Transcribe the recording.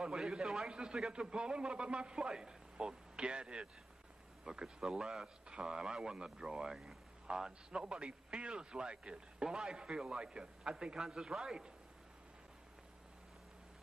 What, are you so anxious to get to Poland? What about my flight? Forget it. Look, it's the last time. I won the drawing. Hans, nobody feels like it. Well, I feel like it. I think Hans is right.